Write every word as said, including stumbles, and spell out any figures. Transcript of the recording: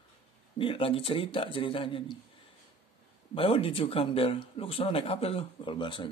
Ini lagi cerita ceritanya nih. By what did you come there? Lu kesana naik apa tuh? Kalau bahasa.